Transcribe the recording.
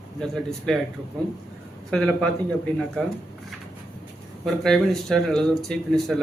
இந்த இடத்துல டிஸ்பிளே ஆகிட்டு இருக்கும். ஸோ இதில் பார்த்தீங்க அப்படின்னாக்கா ஒரு பிரைம் மினிஸ்டர் அல்லது ஒரு சீஃப் மினிஸ்டர்.